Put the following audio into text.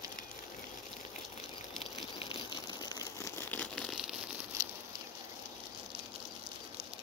(no speech)